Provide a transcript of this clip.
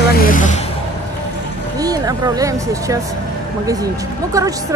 Километров. И направляемся сейчас в магазинчик. Ну, короче,